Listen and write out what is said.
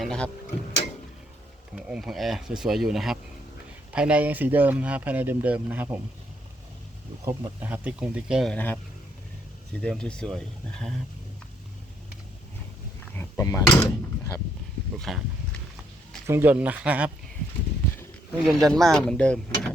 นะครับ ผงองค์ผงแอร์สวยๆอยู่นะครับ ภายในยังสีเดิมนะครับ ภายในเดิมๆนะครับ ผม อยู่ครบหมดนะครับ ติ๊กกงติ๊กเกอร์นะครับ สีเดิมสวยๆนะครับ ประมาณนี้เลยนะครับลูกค้า เครื่องยนต์นะครับ เครื่องยนต์ยันมาเหมือนเดิมนะครับ